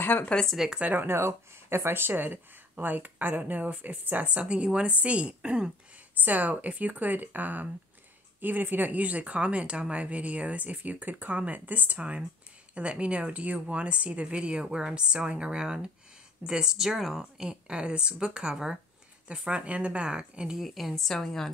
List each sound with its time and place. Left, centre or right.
0.0 s speech: left
0.7 s speech: centre
0.9 s a woman's voice: right; by 5.7 s centre
6.2 s a woman's voice: right
20.5 s a woman's voice: centre